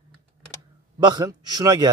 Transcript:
Bakın şuna geldi.